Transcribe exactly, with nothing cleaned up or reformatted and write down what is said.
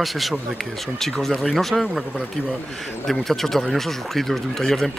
Eso de que son chicos de Reinosa, una cooperativa de muchachos de Reinosa surgidos de un taller de empleo.